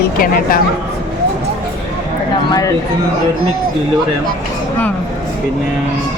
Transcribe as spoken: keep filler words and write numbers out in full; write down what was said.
കേട്ടാ. നമ്മൾ ഒരു മിക്സ് ഗ്രില്ല് പറയാം. ഉം. പിന്നെ.